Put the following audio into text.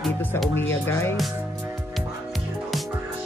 Dito sa Omiya, guys.